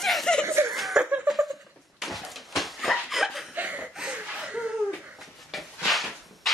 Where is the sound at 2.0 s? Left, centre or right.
Centre.